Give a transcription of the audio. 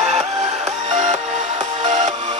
(no speech)